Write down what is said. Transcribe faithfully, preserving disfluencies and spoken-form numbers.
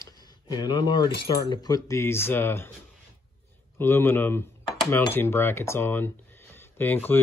And I'm already starting to put these uh, aluminum mounting brackets on. They include